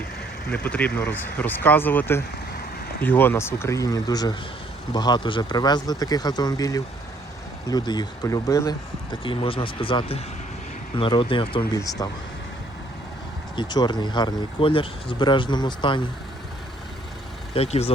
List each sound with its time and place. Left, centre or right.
0.5 s speech: centre
13.6 s speech: centre
17.5 s speech: left